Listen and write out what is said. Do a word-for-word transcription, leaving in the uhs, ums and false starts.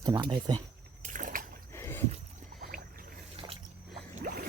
मांडायचं आहे.